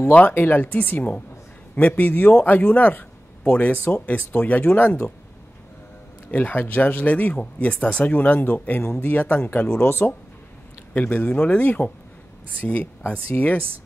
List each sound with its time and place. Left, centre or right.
0.1 s speech: left
6.3 s speech: left
10.9 s speech: left